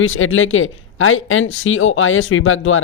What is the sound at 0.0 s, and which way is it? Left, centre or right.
Speech, left.